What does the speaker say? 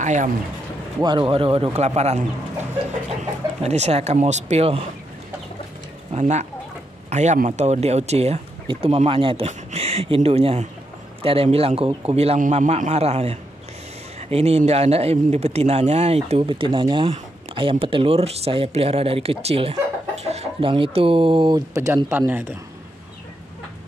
Ayam. Waduh, waduh, waduh, kelaparan. Jadi saya akan mau spill anak ayam atau DOC ya. Itu mamanya itu, induknya. Tidak ada yang bilang, ku bilang mama marah ya. Ini betinanya, itu betinanya ayam petelur saya pelihara dari kecil ya. Dan itu pejantannya itu.